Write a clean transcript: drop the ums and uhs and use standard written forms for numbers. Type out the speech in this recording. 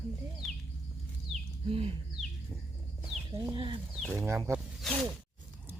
สวยงาม สวยงามครับ มัน